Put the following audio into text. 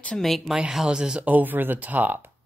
To make my houses over the top.